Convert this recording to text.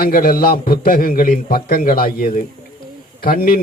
எல்லாம் புத்தகங்களின் பக்கங்களாகியது. கண்ணின்.